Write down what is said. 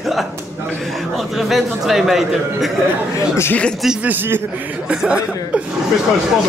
Achter een vent van 2 meter. Ik zie geen tyfus hier. Ik vind het gewoon spannend.